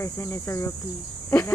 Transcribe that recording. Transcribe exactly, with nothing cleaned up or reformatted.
Person is a rookie.